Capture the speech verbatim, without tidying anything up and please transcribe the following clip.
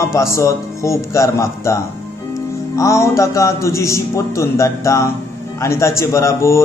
पासत हो उपकार मागता. हांव ताका तुजीशी परतून धाडटा आनी ताचे बराबर.